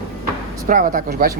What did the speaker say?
Справа також бачимо.